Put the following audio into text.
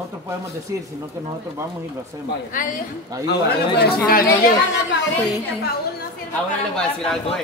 Nosotros podemos decir, sino que nosotros vamos y lo hacemos. Ahí Ahora le voy a decir algo yo. Ahora le voy a decir algo.